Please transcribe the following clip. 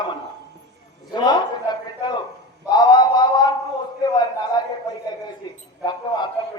నిజమా? చిన్న బిడ్డలు బావా బావా అంటూ వస్తే వారిని అలాగే పైకి ఎగరేసి కట్టం అడ్డం.